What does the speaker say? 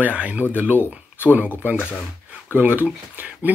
I know the law. So wanaogopanga sana. Ukiona tu.